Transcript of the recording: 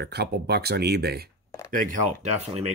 A couple bucks on eBay. Big help. Definitely make.